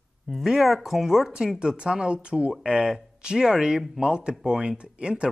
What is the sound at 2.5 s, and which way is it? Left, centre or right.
Speech, centre.